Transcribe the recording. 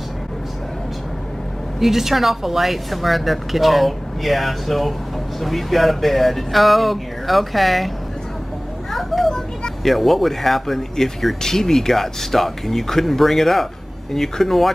What's that? You just turned off a light somewhere in the kitchen. Oh, yeah, so we've got a bed in here. Okay. Yeah, what would happen if your TV got stuck and you couldn't bring it up and you couldn't watch?